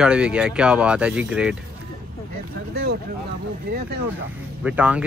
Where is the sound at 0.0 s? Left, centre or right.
Centre.